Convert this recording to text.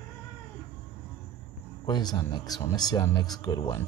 Where is our next one? Let's see our next good one.